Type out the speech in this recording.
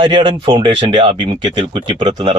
ആര്യാടൻ ഫൗണ്ടേഷന്റെ ആഭിമുഖ്യത്തിൽ കുറ്റിപ്പുറത്ത് നടന്ന.